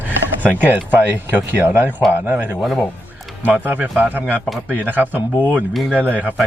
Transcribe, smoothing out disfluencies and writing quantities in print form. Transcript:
สังเกตไฟเขียวๆด้านขวานั่นหมายถึงว่าระบบ มอเตอร์ไฟฟ้าทำงานปกตินะครับ สมบูรณ์วิ่งได้เลยครับไฟ